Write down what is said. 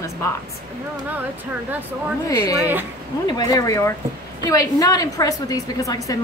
This box. I don't know. It turned us orange. Well, anyway, there we are. Anyway, not impressed with these because, like I said,